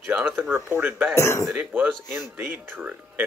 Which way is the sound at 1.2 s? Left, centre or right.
Left.